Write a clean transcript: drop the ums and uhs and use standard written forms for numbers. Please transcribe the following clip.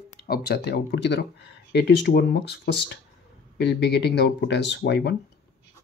अब जाते हैं आउटपुट की तरफ। 8:1 mux, first will be getting the output as Y1।